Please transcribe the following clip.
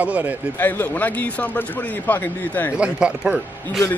Look at that. Hey, look, when I give you something, bro, just put it in your pocket and do your thing. It's like you popped the perk. You really.